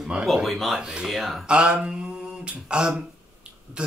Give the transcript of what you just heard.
Well, we might be, yeah. And the